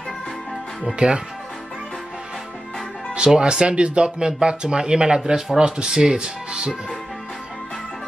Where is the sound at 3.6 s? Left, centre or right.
Right.